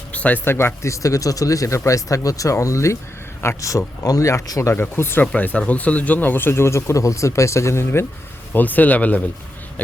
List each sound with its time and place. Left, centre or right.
0.1 s a sound: left
0.4 s speech: left
4.7 s speech: left
5.2 s speech: left
8.5 s speech: left